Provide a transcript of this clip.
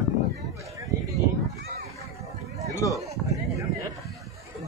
ఇల్లు.